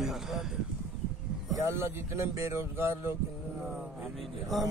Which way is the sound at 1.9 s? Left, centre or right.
Right.